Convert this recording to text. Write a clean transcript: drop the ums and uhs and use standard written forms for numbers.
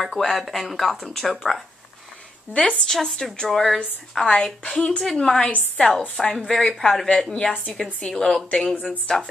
Marc Webb and Gotham Chopra. This chest of drawers I painted myself. I'm very proud of it, and yes, you can see little dings and stuff.